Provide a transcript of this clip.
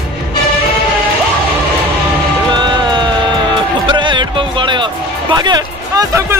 अरे हेडपंप उखाड़ेगा, भागे सब कुछ।